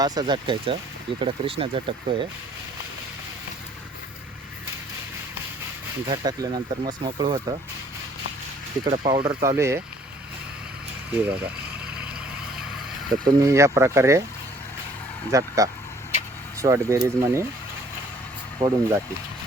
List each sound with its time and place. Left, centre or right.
0.0 s speech: centre
6.1 s speech: centre
8.8 s speech: centre
13.2 s speech: centre
15.3 s speech: centre
18.6 s speech: centre